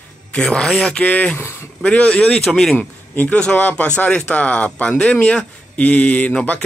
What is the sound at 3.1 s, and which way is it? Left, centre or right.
A man's voice, left.